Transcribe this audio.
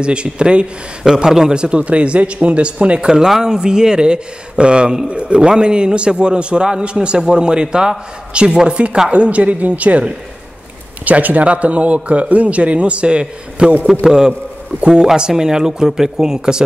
33, pardon, versetul 30, unde spune că la înviere oamenii nu se vor însura, nici nu se vor mărita, ci vor fi ca îngerii din ceruri. Ceea ce ne arată nouă că îngerii nu se preocupă cu asemenea lucruri precum.